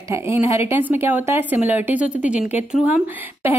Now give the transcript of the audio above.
inheritance में क्या होता है, सिमिलरिटीज होती थी जिनके थ्रू हम